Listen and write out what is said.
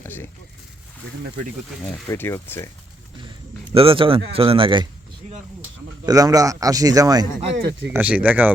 আসি। দেখেন না পেটি করতে। হ্যাঁ, পেটি হচ্ছে। দাদা চলেন চলেন আগাই। তাহলে আমরা আসি জামাই। আচ্ছা ঠিক। আসি, দেখা হবে।